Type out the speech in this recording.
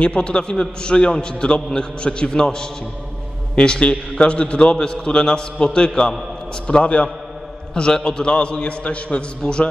Nie potrafimy przyjąć drobnych przeciwności. Jeśli każdy drobiazg, który nas spotyka, sprawia, że od razu jesteśmy wzburzeni.